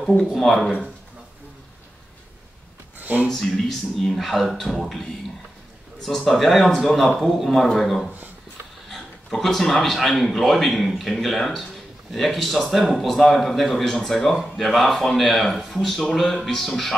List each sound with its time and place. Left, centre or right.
0.4 s speech: centre
3.0 s a sound: right
3.3 s speech: centre
6.0 s speech: centre